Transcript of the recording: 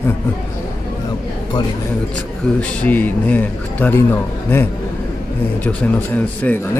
やっぱりね、美しいね、2人のね、女性の先生がね。